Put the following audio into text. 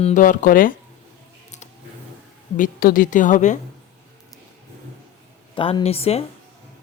সুন্দর করে বৃত্ত দিতে হবে। তার নিচে।